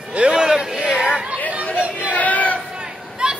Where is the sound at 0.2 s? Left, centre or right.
Centre.